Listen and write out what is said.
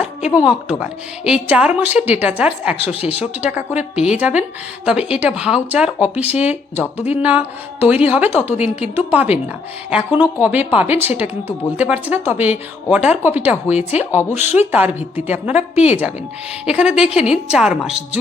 এবং অক্টোবর, এই 4 মাসের ডেটা চার্জ 166 টাকা করে পেয়ে যাবেন। তবে এটা ভাউচার অফিসে যতদিন না তৈরি হবে ততদিন কিন্তু পাবেন না। এখনও কবে পাবেন সেটা কিন্তু বলতে পারছি না, তবে অর্ডার কপিটা হয়েছে, অবশ্যই তার ভিত্তিতে আপনারা পেয়ে যাবেন। এখানে দেখে নিন 4 মাস।